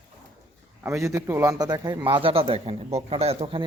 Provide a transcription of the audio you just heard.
আমি যদি একটু ওলানটা দেখাই, মাজাটা দেখেন, বকনাটা এতখানি।